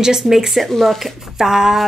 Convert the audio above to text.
It just makes it look fabulous.